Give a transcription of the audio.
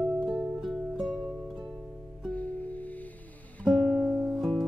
(no speech)